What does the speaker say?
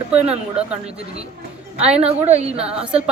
పడిపోయినాను కూడా కండ్లు తిరిగి. అయినా కూడా ఈయన అసలు.